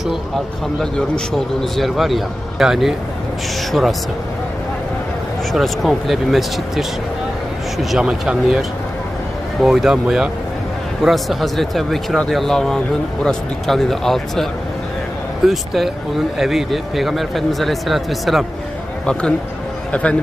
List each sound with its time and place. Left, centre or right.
0.8 s speech: centre
5.5 s speech: centre
15.4 s speech: centre
19.9 s speech: centre